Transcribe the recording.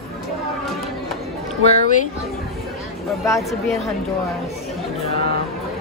Where are we? We're about to be in Honduras. Yeah.